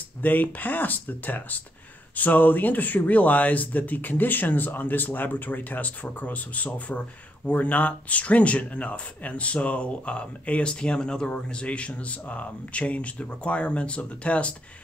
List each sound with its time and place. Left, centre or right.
0.2 s speech: left